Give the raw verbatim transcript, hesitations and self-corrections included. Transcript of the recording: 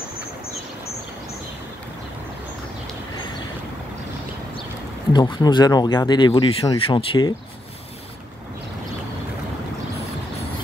Donc nous allons regarder l'évolution du chantier.